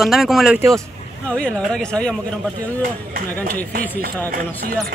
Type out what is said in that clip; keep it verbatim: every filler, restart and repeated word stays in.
Contame cómo lo viste vos. No, bien, la verdad que sabíamos que era un partido duro, una cancha difícil, ya conocida.